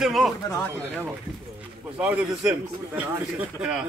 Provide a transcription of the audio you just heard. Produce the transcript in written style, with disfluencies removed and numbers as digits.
Pozdravite se vsem. Ja.